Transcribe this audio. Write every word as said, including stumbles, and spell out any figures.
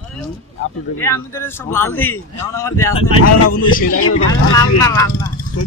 আমি তো সব লাল দিই, এখন আমার দেয়া। লাল না, বন্ধু, সেই লাগে। লাল না, লাল না।